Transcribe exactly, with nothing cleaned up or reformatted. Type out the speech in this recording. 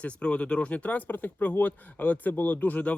З приводу дорожньо-транспортних пригод, але це було дуже давно.